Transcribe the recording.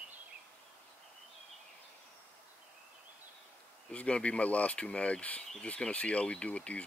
This is going to be my last two mags. We're just going to see how we do with these.